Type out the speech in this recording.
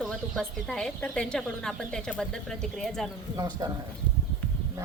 सोबत उपस्थित आहेत, तर त्यांच्याकडून आपण त्याच्याबद्दल प्रतिक्रिया जाणून घेऊ. नमस्कार मॅडम.